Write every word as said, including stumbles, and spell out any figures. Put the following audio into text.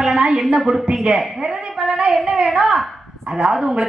பலனா என்ன கொடுப்பீங்க? பிரதி பலனா என்ன வேணும்? அதாவது உங்களுக்கு.